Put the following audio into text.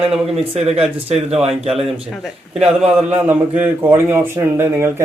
നമുക്ക് മിക്സ് ചെയ്തൊക്കെ അഡ്ജസ്റ്റ് ചെയ്തിട്ട് വാങ്ങിക്കാം അല്ലേ ജംഷി? പിന്നെ അത് മാത്രമല്ല നമുക്ക് കോളിംഗ് ഓപ്ഷൻ ഉണ്ട്. നിങ്ങൾക്ക്.